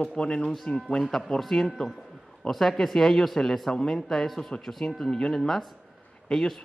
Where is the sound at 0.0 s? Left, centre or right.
Centre.